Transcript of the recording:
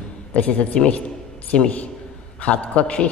Das ist eine ziemlich, ziemlich Hardcore-Geschichte.